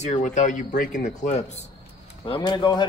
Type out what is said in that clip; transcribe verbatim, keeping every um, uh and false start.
Without you breaking the clips. But I'm gonna go ahead.